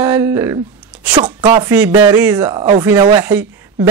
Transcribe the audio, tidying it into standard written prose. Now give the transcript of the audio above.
شقة في باريس أو في نواحي.